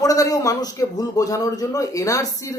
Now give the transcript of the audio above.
পরে দাঁড়িয়েও মানুষকে ভুল বোঝানোর জন্য এনআরসির।